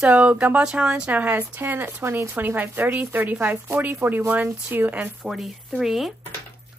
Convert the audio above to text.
So Gumball Challenge now has 10, 20, 25, 30, 35, 40, 41, 2, and 43.